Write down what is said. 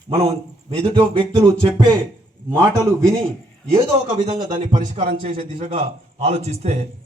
మనం ఎదుటి వ్యక్తులు చెప్పే మాటలు విని ఏదో ఒక విధంగా దాన్ని పరిష్కారం చేసే దిశగా ఆలోచిస్తే.